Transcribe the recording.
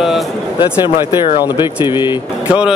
That's him right there on the big TV. Coda.